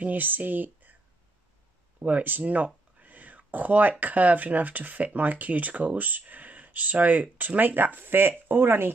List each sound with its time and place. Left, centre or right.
0.0 s speech: right
2.0 s a sound: right
4.0 s speech: right